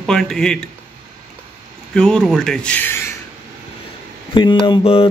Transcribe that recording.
0.8 pure voltage. Pin number.